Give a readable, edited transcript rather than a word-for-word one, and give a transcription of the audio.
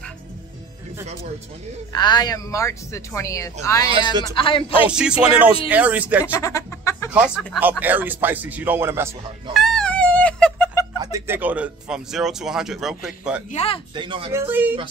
You February 20th? I am March the 20th. Oh, I am Pisces. Oh, she's one of those Aries that cusp of Aries Pisces. You don't want to mess with her. No. I think they go to from 0 to 100 real quick, but they know how to express.